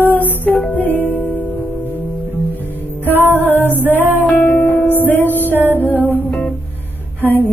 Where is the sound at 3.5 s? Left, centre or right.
Left.